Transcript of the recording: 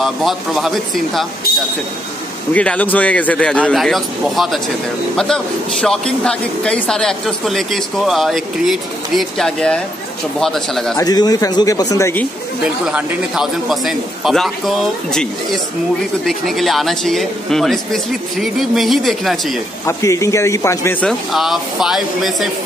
बहुत प्रभावित सीन था। That's it. उनके डायलॉग्स वगैरह कैसे थे अजय देवगन के? डायलॉग्स बहुत अच्छे थे, मतलब शॉकिंग था कि कई सारे एक्टर्स को लेके इसको एक क्रिएट किया गया है, तो बहुत अच्छा लगा। अजय देवगन के फैंस को क्या पसंद आएगी? बिल्कुल 100,000% पब्लिक को जी इस मूवी को देखने के लिए आना चाहिए और स्पेशली 3D में ही देखना चाहिए। आपकी रेटिंग क्या रहेगी 5 में सर? 5 में से।